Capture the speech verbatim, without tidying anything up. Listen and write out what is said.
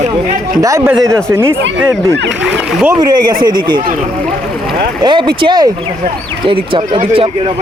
ডাইব বেজে যাচ্ছে নিচের দিক, গভীর হয়ে গেছে এদিকে। এ পিছে, এদিক চাপ, এদিক চাপ।